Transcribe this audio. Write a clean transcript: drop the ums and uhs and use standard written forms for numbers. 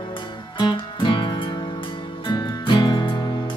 (no speech)